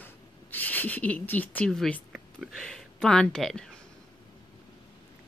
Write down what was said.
You two responded.